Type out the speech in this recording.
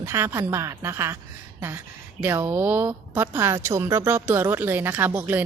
5,000 บาทนะคะนะเดี๋ยวพอดพาชมรอบๆตัวรถเลยนะคะ บอกเลย